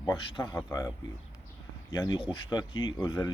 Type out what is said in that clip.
Başta hata yapıyor. Yani kuştaki özellik.